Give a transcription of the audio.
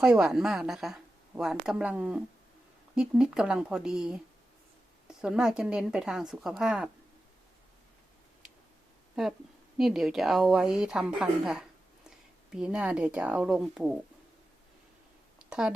ค่อยหวานมากนะคะ หวานกำลัง นิดๆกำลังพอดี ส่วนมากจะเน้นไปทางสุขภาพ นี่เดี๋ยวจะเอาไว้ทำพันธุ์ค่ะ ปีหน้าเดี๋ยวจะเอาลงปลูก ถ้า